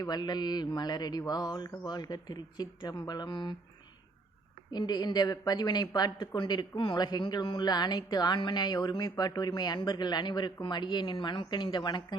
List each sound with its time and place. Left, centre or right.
0.0 s speech: left
4.7 s speech: left